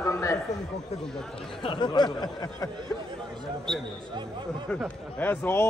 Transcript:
E, za ovo.